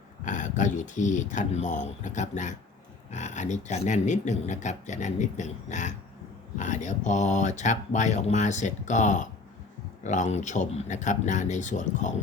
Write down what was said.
ก็อยู่ที่ท่านมองนะครับนะ อันนี้จะแน่นนิดหนึ่งนะครับจะแน่นนิดหนึ่งนะ เดี๋ยวพอชักใบออกมาเสร็จก็ ลองชมนะครับนะในส่วนของ